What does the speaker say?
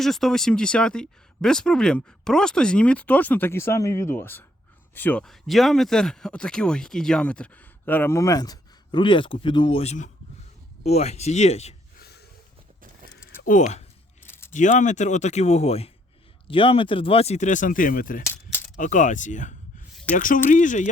180, без проблем. Просто зніміть точно такий самий відос. Все, діаметр, отакий, ой, який діаметр. Зараз момент. Рулетку піду возьму. Ой, сидіть. О, діаметр отакий вогой. Діаметр 23 см. Акація. Якщо вріже, я.